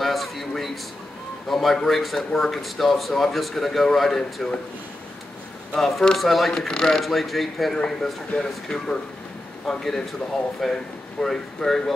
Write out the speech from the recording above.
Last few weeks on my breaks at work and stuff, so I'm just going to go right into it. First, I'd like to congratulate Jay Penry and Mr. Dennis Cooper on getting into the Hall of Fame. Very, very well.